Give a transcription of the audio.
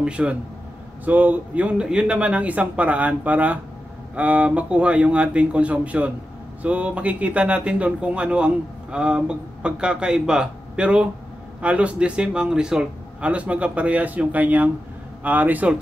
So, yun naman ang isang paraan para makuha yung ating consumption. So, makikita natin doon kung ano ang pagkakaiba. Pero, halos the same ang result. Halos magkaparehas yung kanyang result.